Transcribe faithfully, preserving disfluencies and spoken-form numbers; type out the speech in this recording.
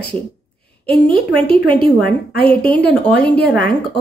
In NEET twenty twenty-one, I attained an All India rank of